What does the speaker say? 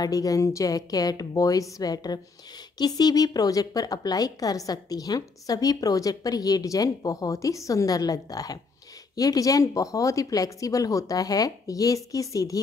Cardigan, jacket, boys sweater, किसी भी project पर अप्लाई कर सकती हैं। सभी प्रोजेक्ट पर ये डिज़ाइन बहुत ही सुंदर लगता है। ये डिज़ाइन बहुत ही फ्लेक्सिबल होता है। ये इसकी सीधी।